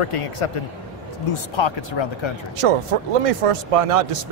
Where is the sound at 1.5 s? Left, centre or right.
Left.